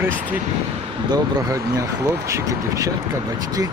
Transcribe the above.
Доброго дня, хлопчики, дівчатка, батьки.